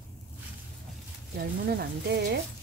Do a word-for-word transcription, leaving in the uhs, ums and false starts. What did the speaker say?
열무는 안 돼.